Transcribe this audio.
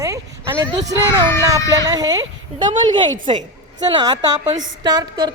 आणि दुसऱ्या राऊंडला आपल्याला हे डबल घ्यायचंय. चला, आता आपण स्टार्ट करतो.